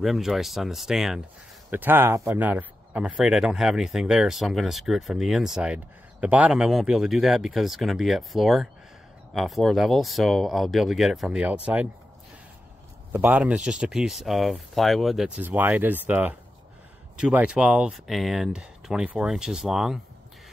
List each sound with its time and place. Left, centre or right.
0.0 s speech: centre
13.1 s speech: centre